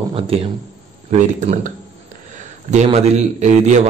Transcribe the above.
അദ്ദേഹം വിവരിക്കുന്നുണ്ട്. അദ്ദേഹം അതിൽ എഴുതിയ